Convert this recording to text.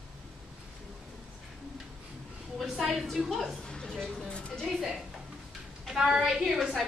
Well, which side is too close? Adjacent. Adjacent. If I were right here, which side